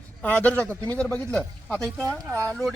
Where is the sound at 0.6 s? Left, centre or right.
Right.